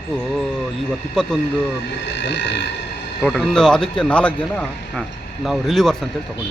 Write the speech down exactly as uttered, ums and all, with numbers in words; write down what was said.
ಇವತ್ತು ಇಪ್ಪತ್ತೊಂದು ಜನ ತಗೊಂಡಿದ್ದೀವಿ. ಟೋಟಲ್? ಒಂದು ಅದಕ್ಕೆ ನಾಲ್ಕು ಜನ ಹಾಂ ನಾವು ರಿಲೀವರ್ಸ್ ಅಂತೇಳಿ ತೊಗೊಂಡಿದ್ದೀವಿ.